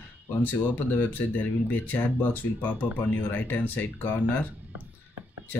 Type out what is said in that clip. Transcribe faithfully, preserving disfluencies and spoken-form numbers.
Once you open the website, there will be a chat box will pop up on your right hand side corner.